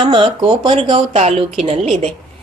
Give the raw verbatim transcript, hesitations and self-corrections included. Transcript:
ಕೋಪರ್ಗಾಂವ್ ತಾಲೂಕಿನಲ್ಲಿದೆ.